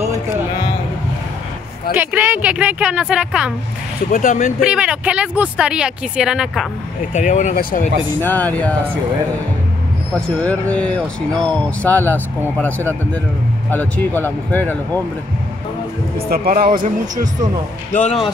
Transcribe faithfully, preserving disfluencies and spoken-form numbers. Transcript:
Todo esto. ¿Qué creen? ¿Qué creen que van a hacer acá? Supuestamente. Primero, ¿qué les gustaría que hicieran acá? Estaría bueno que haya veterinaria, espacio verde, eh, espacio verde, o si no, salas como para hacer atender a los chicos, a las mujeres, a los hombres. ¿Está parado hace mucho esto o no? No, no.